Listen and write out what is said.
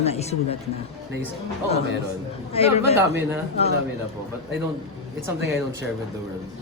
Naisulat na. Oo, meron. I remember. Madami na. Madami na po. But I don't, it's something I don't share with the world.